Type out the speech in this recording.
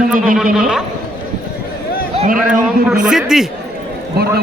সিদ্ধি।